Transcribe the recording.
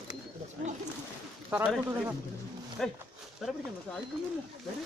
സാറേ പിടിക്കാം, അഴുക്കൊന്നുമില്ല.